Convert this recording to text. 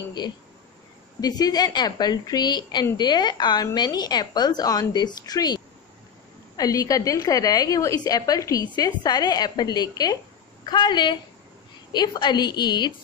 This is an apple tree and there are many apples on this tree. Ali का दिल कर रहा है कि वो इस एप्पल ट्री से सारे एप्पल लेके खा ले। If Ali eats